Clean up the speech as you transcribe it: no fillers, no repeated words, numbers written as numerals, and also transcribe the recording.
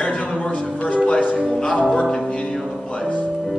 Marriage only works in first place. It will not work in any other place.